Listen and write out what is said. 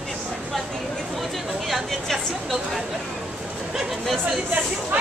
And this is.